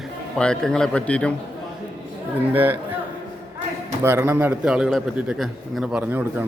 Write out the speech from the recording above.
പഴക്കങ്ങളെ പറ്റിയിട്ടും ഇതിന്റെ ഭരണം നടത്തിയ ആളുകളെ പറ്റിയിട്ടൊക്കെ ഇങ്ങനെ പറഞ്ഞു കൊടുക്കുകയാണ്.